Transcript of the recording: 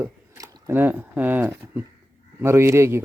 ഇതിനെ നിർവീര്യമാക്കി.